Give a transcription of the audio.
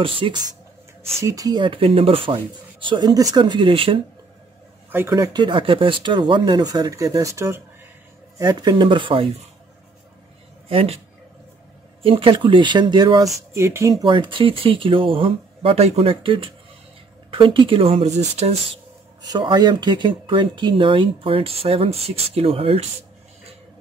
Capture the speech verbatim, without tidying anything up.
Six, C T at pin number five. So in this configuration, I connected a capacitor, one nanofarad capacitor at pin number five, and in calculation there was eighteen point three three kilo ohm, but I connected twenty kilo ohm resistance, so I am taking twenty-nine point seven six kilohertz.